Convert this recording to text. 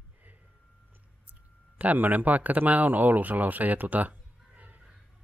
Tämmönen paikka tämä on Oulunsalossa ja.